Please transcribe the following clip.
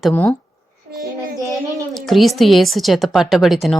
క్రీస్తు యేసు చేత పట్టబడితినో.